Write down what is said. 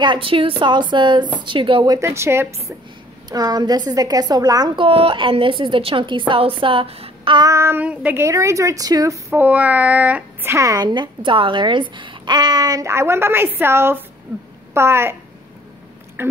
Got two salsas to go with the chips. This is the queso blanco and this is the chunky salsa. The Gatorades were 2 for $10, and I went by myself, but